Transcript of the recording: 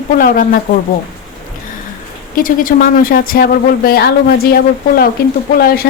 পোলাও রান্না করব। কিছু কিছু মানুষ আছে আবার বলবে আলু ভাজি আবার পোলাও, কিন্তু পোলাওয়ের সাথে।